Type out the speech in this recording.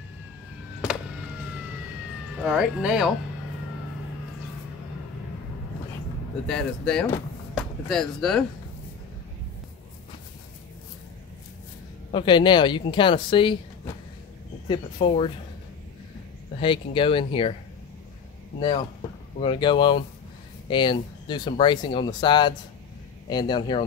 All right, now that that is down, that that is done. Okay, now you can kind of see, tip it forward, the hay can go in here. Now we're going to go on and do some bracing on the sides and down here on.